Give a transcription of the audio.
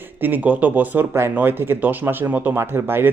তিনি গত বছর প্রায় 9 থেকে 10 মাসের মতো মাঠের বাইরে।